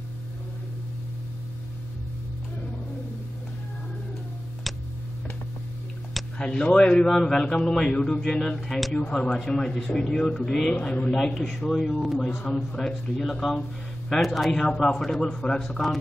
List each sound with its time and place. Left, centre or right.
4.7 s tick-tock: centre
6.3 s speech: centre